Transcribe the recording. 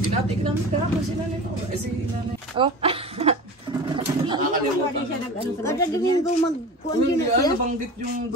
Binatik namin kahapon si nanay ko. Eh, si nanay. Oh. Nakakalimutan. Kada Domingo magkuan din na Hindi, siya. nabanggit yung.